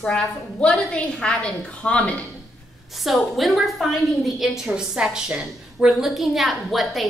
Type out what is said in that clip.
Graph, what do they have in common? So when we're finding the intersection, we're looking at what they